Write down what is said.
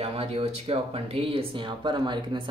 हमारी हो चुकी है ओपन, ठीक है। जैसे यहाँ पर हमारे कितने।